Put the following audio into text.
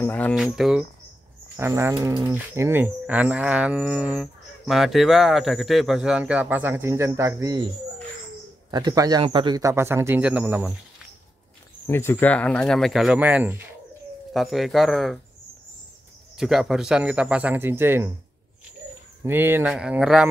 Anakan itu, anakan ini, anakan Mahadewa udah gede, barusan kita pasang cincin tadi. Tadi banyak yang baru kita pasang cincin teman-teman. Ini juga anaknya Megaloman, satu ekor juga barusan kita pasang cincin. Ini ngeram.